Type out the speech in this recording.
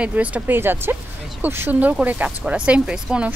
এই ড্রেসটা পেয়ে যাচ্ছেন, খুব সুন্দর করে কাজ করা, সেম প্রাইস 1500।